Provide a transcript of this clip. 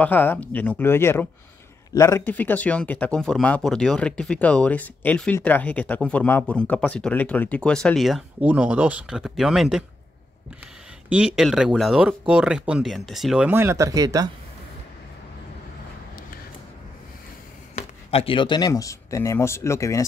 Bajada de núcleo de hierro, la rectificación, que está conformada por diodos rectificadores, el filtraje, que está conformada por un capacitor electrolítico de salida, uno o dos respectivamente, y el regulador correspondiente. Si lo vemos en la tarjeta, aquí lo tenemos. Tenemos lo que viene